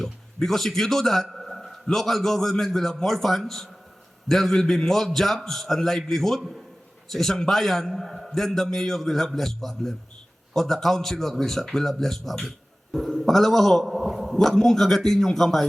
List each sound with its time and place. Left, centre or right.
0.0 s a man's voice: centre